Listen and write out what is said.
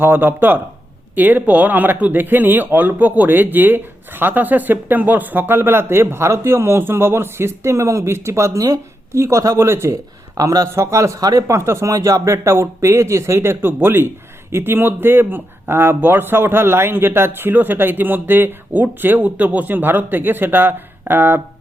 আবহাওয়া দপ্তর। এরপর আমরা একটু দেখে নিই অল্প করে যে 27শে সেপ্টেম্বর সকালবেলাতে ভারতীয় মৌসম ভবন সিস্টেম এবং বৃষ্টিপাত নিয়ে কি কথা বলেছে। আমরা সকাল 5:30টার সময় যে আপডেটটা পেয়েছি সেইটা একটু বলি। ইতিমধ্যে বর্ষা ওঠার লাইন যেটা ছিল সেটা ইতিমধ্যে উঠছে উত্তর পশ্চিম ভারত থেকে, সেটা।